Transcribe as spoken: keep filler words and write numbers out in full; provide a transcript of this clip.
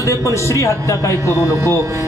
दे, पण श्री हत्या काय करू नको.